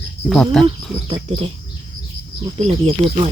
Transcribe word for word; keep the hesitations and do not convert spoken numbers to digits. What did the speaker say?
นี่พอตัด บ่ตัดจะได้ บ่เป็นระเบียบเรียบร้อย